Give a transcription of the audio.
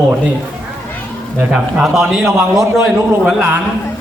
สถ์นี่ นะครับตอนนี้ระวังรถด้วยลูกๆหลานๆ